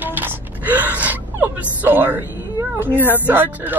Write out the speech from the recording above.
I'm sorry. I'm such an